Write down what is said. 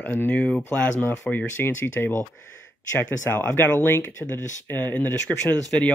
A new plasma for your CNC table. Check this out. I've got a link to the in the description of this video.